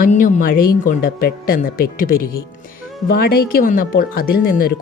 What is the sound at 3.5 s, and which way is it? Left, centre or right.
Speech, left.